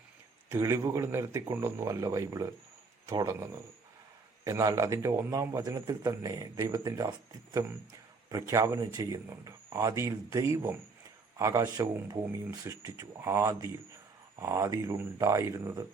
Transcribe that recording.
തെളിവുകൾ നിരത്തിക്കൊണ്ടൊന്നുമല്ല ബൈബിള് തുടങ്ങുന്നത്. എന്നാൽ അതിന്റെ ഒന്നാം വചനത്തിൽ തന്നെ ദൈവത്തിന്റെ അസ്തിത്വം പ്രഖ്യാപനം ചെയ്യുന്നുണ്ട്. ആദിയിൽ ദൈവം ആകാശവും ഭൂമിയും സൃഷ്ടിച്ചു. ആദിയിലുണ്ടായിരുന്നത്.